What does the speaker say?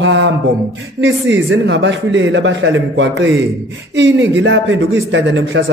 Hambo nisize ningabahluleli abahlala emgwaqeni. Iningi laphenduka isidanda nemhlasa.